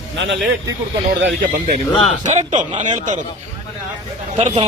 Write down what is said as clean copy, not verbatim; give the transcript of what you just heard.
ನಾನಲ್ಲಿ ಟೀ ಕುಡ್ಕೊಂಡು ನೋಡಿದೆ, ಅದಕ್ಕೆ ಬಂದೆ ನಿಮ್ಗೆ. ಕರೆಕ್ಟು, ನಾನು ಹೇಳ್ತಾ ಇರೋದು. ತರ್ಸ.